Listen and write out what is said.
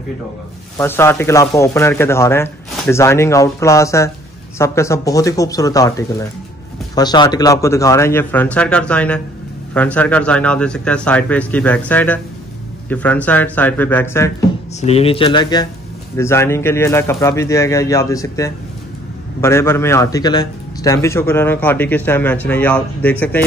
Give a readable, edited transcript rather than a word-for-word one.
Fit होगा। First article आपको open करके दिखा रहे हैं, designing out class है, सबके सब बहुत ही खूबसूरत आर्टिकल है। फर्स्ट आर्टिकल आपको दिखा रहे हैं, ये फ्रंट साइड का डिज़ाइन है। फ्रंट साइड का डिज़ाइन आप देख सकते हैं, साइड पे इसकी बैक साइड है, ये front side, side पे back side, sleeve नीचे लग गया, डिज़ाइनिंग के लिए अलग कपड़ा भी दिया गया, ये आप देख सकते हैं। बड़े बड़े में आर्टिकल है, स्टैम्प भी शो कर रहा हूँ, खाड़ी के स्टैम्प मैच है, ये आप देख सकते हैं।